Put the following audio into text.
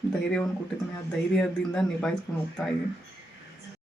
ಧೈರ್ಯವನ್ನು ಕೊಟ್ಟಿದ್ದಾನೆ. ಆ ಧೈರ್ಯದಿಂದ ನಿಭಾಯಿಸ್ಕೊಂಡು ಹೋಗ್ತಾ ಇದ್ದೀನಿ.